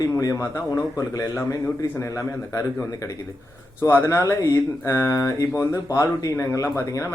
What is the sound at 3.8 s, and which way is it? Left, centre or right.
Speech, left.